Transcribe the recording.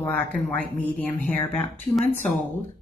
Black and white medium hair, about 2 months old.